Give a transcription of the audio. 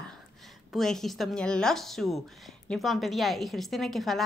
που έχεις στο μυαλό σου. Λοιπόν, παιδιά, η Χριστίνα Κεφαλά.